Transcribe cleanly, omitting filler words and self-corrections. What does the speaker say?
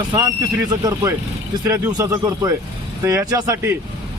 स्थान तिसरीचं करतोय, तिसऱ्या दिवसाचं करतोय, तर याच्यासाठी.